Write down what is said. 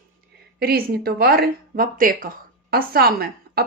Різні товари в аптеках, а саме.